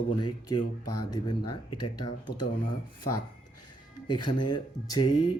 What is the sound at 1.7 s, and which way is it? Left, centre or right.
Speech, left.